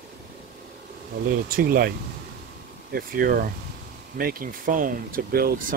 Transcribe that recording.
A little too light. If you're making foam to build